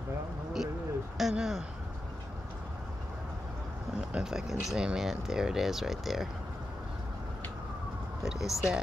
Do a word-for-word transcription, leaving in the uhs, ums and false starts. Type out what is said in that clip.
But I don't know where it is. I know. I don't know if I can zoom in. There it is right there. But is that?